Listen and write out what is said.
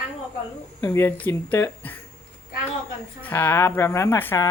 กางออกก่อนลูก โรงเรียนกินเตอร์ กางออกก่อนค่ะ ขาดแบบนั้นนะคะ